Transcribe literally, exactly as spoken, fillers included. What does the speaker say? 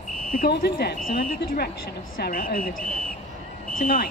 The Golden Debs are under the direction of Sarah Overton. Tonight,